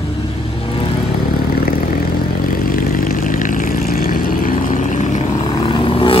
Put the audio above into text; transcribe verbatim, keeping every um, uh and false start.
(no speech)